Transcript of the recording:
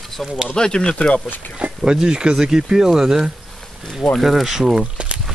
Самовар. Дайте мне тряпочки. Водичка закипела, да? Ваня. Хорошо.